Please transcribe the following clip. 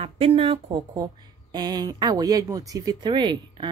Abena Korkor a wɔyɛ adwuma wɔ TV3.